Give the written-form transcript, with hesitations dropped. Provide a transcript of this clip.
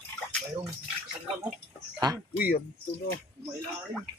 Mayroong Ha? Uy, ito na. Mailalim.